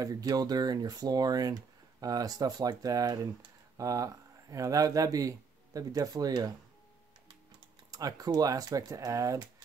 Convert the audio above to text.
Your guilder and your florin, stuff like that, and you know, that'd be definitely a cool aspect to add.